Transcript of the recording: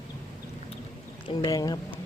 แดงๆครับ